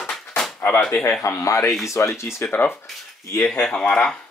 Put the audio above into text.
अब आते हैं हमारे इस वाली चीज़ की तरफ। ये है हमारा।